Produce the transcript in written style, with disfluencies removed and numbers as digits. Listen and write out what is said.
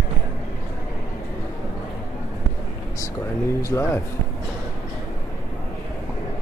Sky News Live.